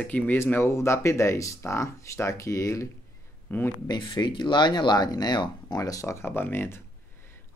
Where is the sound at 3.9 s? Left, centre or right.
Left.